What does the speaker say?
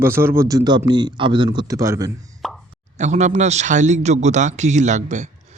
বছর পর্যন্ত আপনি আবেদন করতে পারবেন। এখন আপনার শারীরিক যোগ্যতা কী কী লাগবে?